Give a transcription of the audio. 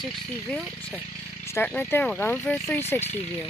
360 view. So starting right there, we're going for a 360 view.